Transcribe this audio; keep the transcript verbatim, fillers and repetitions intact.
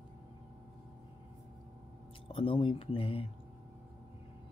어, 너무 이쁘네.